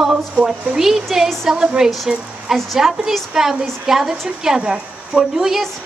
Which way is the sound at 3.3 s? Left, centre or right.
Centre.